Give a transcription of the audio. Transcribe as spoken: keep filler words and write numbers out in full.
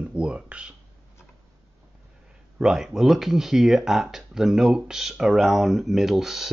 Works. Right, we're looking here at the notes around middle